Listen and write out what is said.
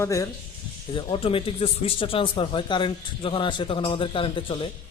আমাদের এই যে অটোমেটিক যে সুইচটা ট্রান্সফার হয়, কারেন্ট যখন আসে তখন আমাদের কারেন্টে চলে।